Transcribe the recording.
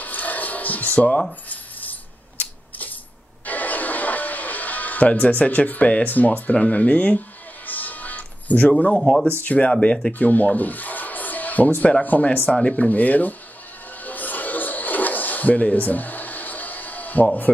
Só. Tá 17 FPS mostrando ali. O jogo não roda se tiver aberto aqui o módulo. Vamos esperar começar ali primeiro. Beleza. Ó, foi.